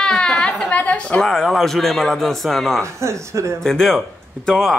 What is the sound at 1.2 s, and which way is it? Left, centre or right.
Speech, centre.